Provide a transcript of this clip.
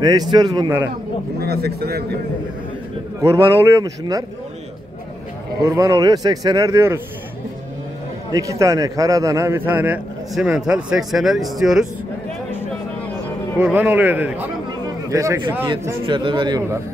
Ne istiyoruz bunlara? Bunlara 80'er diyor. Kurban oluyor mu şunlar? Oluyor. Kurban oluyor, 80'er diyoruz. İki tane karadana, bir tane simental 80'er istiyoruz. Kurban oluyor dedik. Teşekkür. 73'er de veriyorlar.